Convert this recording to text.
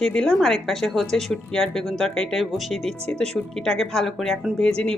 দিলাম, আরেক পাশে হচ্ছে শুটকি আর বেগুন তরকারিটাই বসিয়ে দিচ্ছি। তো শুটকিটাকে ভালো করে এখন ভেজে নিব।